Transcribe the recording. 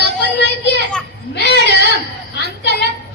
पण माहिती आहे मॅडम, आमच्या या.